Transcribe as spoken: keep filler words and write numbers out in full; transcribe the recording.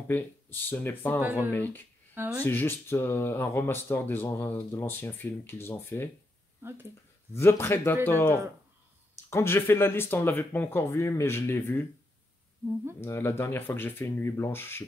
Ce n'est pas un pas le- remake. Ah ouais. C'est juste euh, un remaster des an- de l'ancien film qu'ils ont fait. Ok. The Predator. Predator. Quand j'ai fait la liste, on ne l'avait pas encore vu, mais je l'ai vu. Mhm. Euh, La dernière fois que j'ai fait une nuit blanche, je sais.